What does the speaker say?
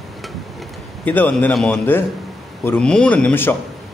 இதை வந்து நம்ம வந்து ஒரு 3 நிமிஷம்.